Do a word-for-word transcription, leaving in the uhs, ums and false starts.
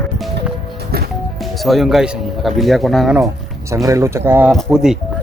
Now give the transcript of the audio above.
So ayun guys, nakabili ako ng ano, isang relo tsaka hoodie.